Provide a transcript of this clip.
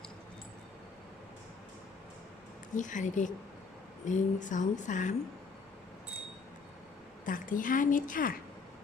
นี่ค่ะเด็กๆ 1 2 3 ตักที่ 5 เม็ดค่ะ